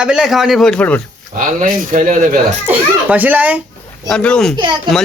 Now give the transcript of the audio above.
પેલા ખાવાની ફટ ફટ. હાલ નહીં, ખાઈ લે પેલા. પછી લાય અને પેલું.